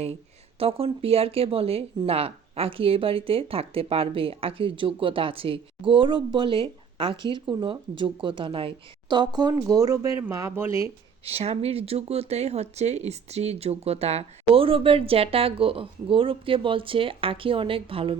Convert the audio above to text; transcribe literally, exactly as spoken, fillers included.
তখন পিয়ারকে বলে, না, আখি এই বাড়িতে থাকতে পারবে, আখির যোগ্যতা আছে। গৌরব বলে, আখির কোনো যোগ্যতা নাই। তখন গৌরবের মা বলে, স্বামীর যোগ্যতাই হচ্ছে স্ত্রীর যোগ্যতা। গৌরবের জ্যাঠা গৌরবকে বলছে, আখি অনেক ভালো।